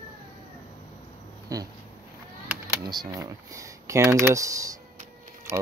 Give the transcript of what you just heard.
Kansas.